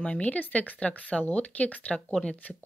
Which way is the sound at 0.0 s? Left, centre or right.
Left.